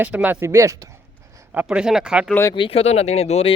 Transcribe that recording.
બેસ્ટમાંથી best. આપણે છે ને ખાટલો એક વીખ્યો હતો ને, તેની દોરી.